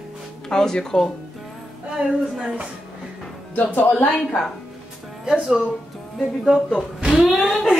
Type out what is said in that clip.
How was your call? It was nice. Dr. Olayinka. Yes, so baby doctor.